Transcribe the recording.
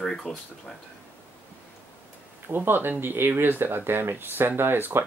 Very close to the plant. What about in the areas that are damaged? Sendai is quite